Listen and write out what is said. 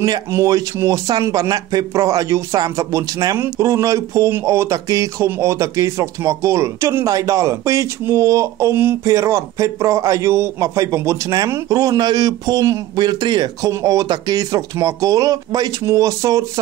អ្នកមួយឈ្មោះសាន់វណ្ណៈ ភេទប្រុស អាយុ34ឆ្នាំ រស់នៅភូមិអូតាគី ឃុំអូតាគី ស្រុកថ្មគោល។ ជនដៃដល់2ឈ្មោះអ៊ុំភេរត ភេទប្រុស អាយុ29ឆ្នាំ រស់នៅភូមិវាលទ្រា ឃុំអូតាគី ស្រុកថ្មគោល។ 3ឈ្មោះសូត។